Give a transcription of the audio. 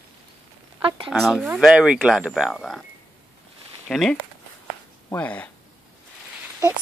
I can see And I'm one. very glad about that. Can you? Where? It's